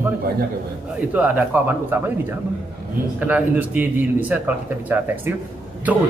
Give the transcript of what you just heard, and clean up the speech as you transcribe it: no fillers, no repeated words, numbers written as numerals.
Banyak ya, Pak? Itu ada korban utamanya di Jabar. Karena industri di Indonesia kalau kita bicara tekstil, terutama.